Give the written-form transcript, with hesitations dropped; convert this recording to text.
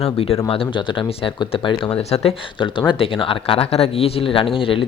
ভিডিওর মাধ্যমে যতটা আমি শেয়ার করতে পারি তোমাদের সাথে। চলো তোমরা দেখে নাও। আর কারা কারা গিয়েছিলে রানীগঞ্জ র্যালি।